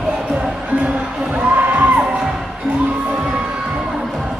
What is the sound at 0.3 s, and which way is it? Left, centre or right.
Music, right.